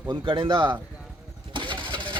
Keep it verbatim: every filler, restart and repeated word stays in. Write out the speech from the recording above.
ಒಂದು ಕಡೆಯಿಂದ.